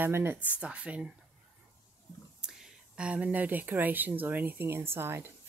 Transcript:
Laminate stuff in. And no decorations or anything inside.